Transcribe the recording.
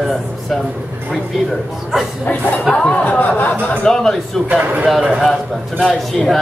Some repeaters. Normally Sue comes without her husband. Tonight she